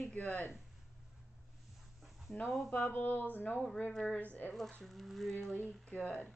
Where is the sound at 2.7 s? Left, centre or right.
Left.